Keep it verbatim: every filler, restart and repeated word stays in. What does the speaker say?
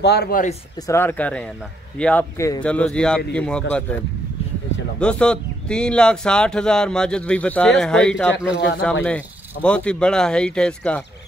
बार बार इस इसरार कर रहे हैं ना, ये आपके। चलो जी, आपकी मोहब्बत है। दोस्तों तीन लाख साठ हजार माजिद भाई बता रहे हैं। हाइट आप लोगों के सामने, बहुत ही बड़ा हाइट है इसका।